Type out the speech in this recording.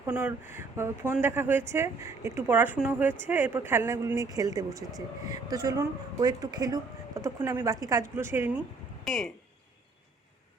এখন ওর ফোন দেখা হয়েছে, একটু পড়াশুনো হয়েছে, এরপর খেলনাগুলো নিয়ে খেলতে বসেছে। তো চলুন ও একটু খেলুক, ততক্ষণ আমি বাকি কাজগুলো সেরে নিই।